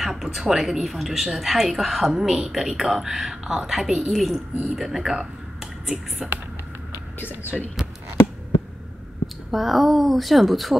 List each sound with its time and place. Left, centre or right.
0.0 s a woman's voice: centre
2.1 s speech: centre
4.1 s a woman's voice: centre
7.2 s speech: left
9.5 s a woman's voice: centre